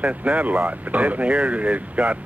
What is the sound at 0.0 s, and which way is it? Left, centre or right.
Speech, right.